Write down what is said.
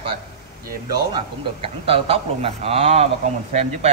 Rồi, diềm đố nè cũng được cẳng tơ tóc luôn nè. Đó, bà con mình xem giúp em.